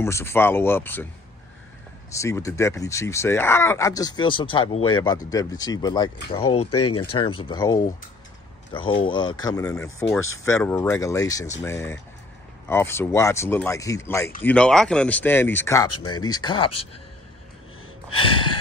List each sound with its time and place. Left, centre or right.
0.0 s speech: centre
2.1 s speech: centre
6.7 s speech: left
7.0 s speech: centre
18.1 s gasp: centre